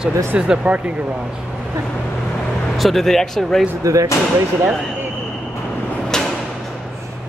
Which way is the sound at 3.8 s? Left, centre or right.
Right.